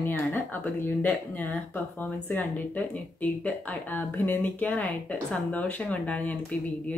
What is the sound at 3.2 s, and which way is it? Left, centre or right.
Speech, left.